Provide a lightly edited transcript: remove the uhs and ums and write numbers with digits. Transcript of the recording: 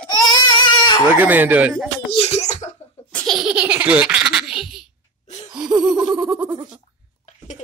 Look at me and do it. Do it.